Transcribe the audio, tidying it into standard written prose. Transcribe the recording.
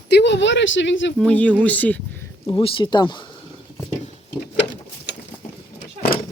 Ти говориш, що він вже Мої гусі там.